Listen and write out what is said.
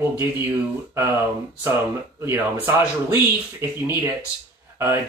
Will give you some, massage relief if you need it.